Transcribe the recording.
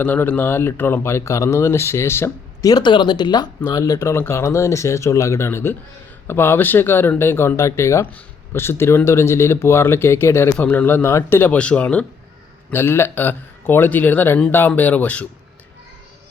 ഒരു 4 ലിറ്ററോളം പാൽ കറന്നതിന് ശേഷം, തീർത്ത് കറന്നിട്ടില്ല, 4 ലിറ്ററോളം കറന്നതിന് ശേഷമുള്ള അകിടാണിത്. അപ്പോൾ ആവശ്യക്കാരുണ്ടെങ്കിൽ കോൺടാക്ട് ചെയ്യുക. പശു തിരുവനന്തപുരം ജില്ലയിൽ പൂവാറിലെ KK diary ഫാമിലുള്ള നാട്ടിലെ പശുവാണ്. നല്ല ക്വാളിറ്റിയിൽ വരുന്ന രണ്ടാം പേർ പശു.